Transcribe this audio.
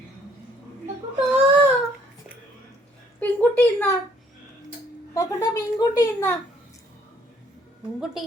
പിങ്കുട്ടി ഇന്നാ നോക്കട്ടെ, പിങ്കുട്ടി ഇന്നാ പിങ്കുട്ടി.